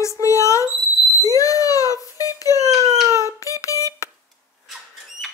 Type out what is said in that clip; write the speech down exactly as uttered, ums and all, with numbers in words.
Is het met jou? Ja, Fliepje! Piep, piep.